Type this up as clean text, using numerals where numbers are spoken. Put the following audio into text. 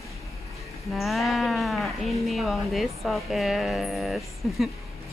Nah, ini wong desa, guys.